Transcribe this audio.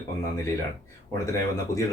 ഒന്നാം നിലയിലാണ്. ഓണത്തിനായി വന്ന പുതിയ.